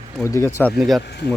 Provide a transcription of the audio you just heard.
ওইদিকে চাঁদনীঘাট।